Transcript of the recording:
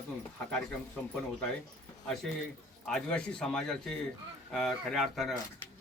हा कार्यक्रम संपन्न होत आहे. असे आदिवासी समाजाचे खऱ्या अर्थानं.